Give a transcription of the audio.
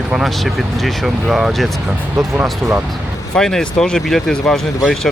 12,50 dla dziecka do 12 lat. Fajne jest to, że bilet jest ważny.